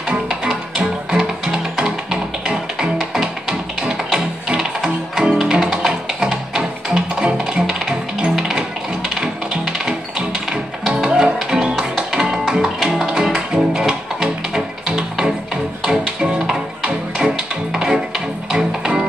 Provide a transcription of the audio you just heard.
(no speech)